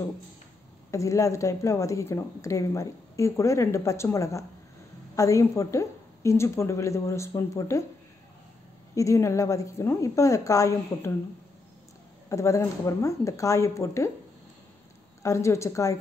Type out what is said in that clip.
அது இல்லாத டைப்பில் வதக்கிக்கணும் கிரேவி மாதிரி. இது கூட 2 பச்சை மிளகா அதையும் போட்டு இஞ்சி பூண்டு விழுது ஒரு ஸ்பூன் போட்டு இதையும் நல்லா வதக்கிக்கணும். இப்போ அந்த காயும் போட்டுடணும். அது வதங்கினதுக்கப்புறமா இந்த காயை போட்டு அரிஞ்சு வச்ச காய்.